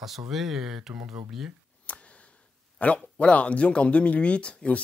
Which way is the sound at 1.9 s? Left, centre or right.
Left.